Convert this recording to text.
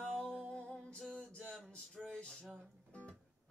To the demonstration.